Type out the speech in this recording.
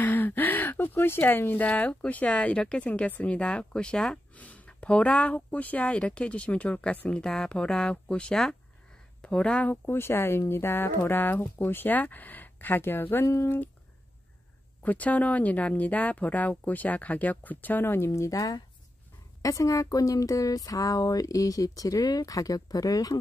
후쿠시아입니다. 후쿠시아 이렇게 생겼습니다. 후쿠시아 보라 후쿠시아 이렇게 해주시면 좋을 것 같습니다. 보라 후쿠시아, 보라 후쿠시아입니다. 보라 후쿠시아 가격은 9,000원이랍니다. 보라 후쿠시아 가격 9,000원입니다. 야생화꽃님들 4월 27일 가격표를 한